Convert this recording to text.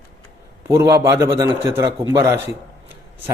ಪೂರ್ವ ಭಾದ್ರಪದ ನಕ್ಷತ್ರ, ಕುಂಭರಾಶಿ.